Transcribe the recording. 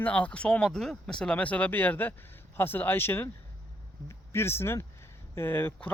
Alakası olmadığı mesela bir yerde Hazreti Ayşe'nin birisinin Kur'an.